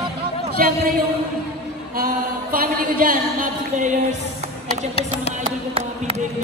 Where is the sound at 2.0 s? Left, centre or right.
Right.